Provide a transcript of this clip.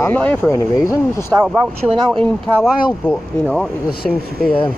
I'm not here for any reason, just out about chilling out in Carlisle, but you know, there seems to be a